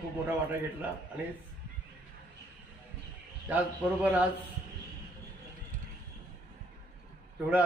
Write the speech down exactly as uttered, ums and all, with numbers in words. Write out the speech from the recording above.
खूप मोठा वाटा घेतला आणि त्याचबरोबर आज एवढा.